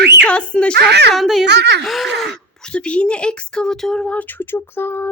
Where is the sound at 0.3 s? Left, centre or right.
Left.